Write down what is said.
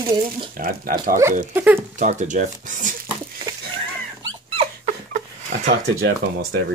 I talk to Jeff. I talk to Jeff almost every